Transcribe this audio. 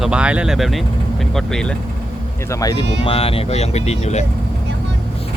สบายแล้วแหละแบบนี้เป็นคอนกรีตแล้ว ในสมัยที่ผมมาเนี่ยก็ยังเป็นดินอยู่เลย